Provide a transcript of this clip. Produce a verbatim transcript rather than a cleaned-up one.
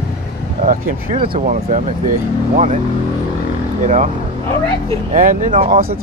A computer to one of them if they want it, you know. And, you know, also.